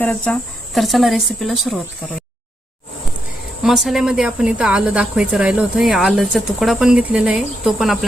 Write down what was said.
करत जा. तर चला रेसिपीला सुरुवात करूया. मसाल्यामध्ये आपण इथं आलं दाखवायचं राहिलं होतं. हे आलंचा तुकडा पण घेतलेला आहे, तो पण आपल्या.